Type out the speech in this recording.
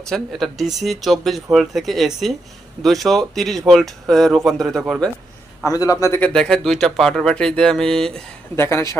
এটা DC 24 volt থেকে AC 230 volt রূপান্তরিত করবে। আমি যদি আপনাদেরকে দেখাই, দুইটা পাউডার ব্যাটারি দিয়ে আমি দেখানোর।